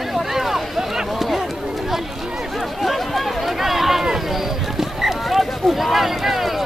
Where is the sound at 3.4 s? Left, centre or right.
Centre.